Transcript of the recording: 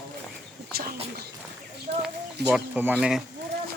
বর্তমানে।